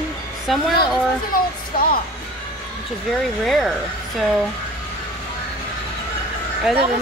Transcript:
Somewhere or No, this was an old stock. Which is very rare. So other than